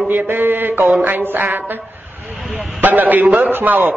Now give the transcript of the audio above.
ទៀតទេ កូនអញស្អាតណា ប៉ុន្តែគេមើលខ្មៅ។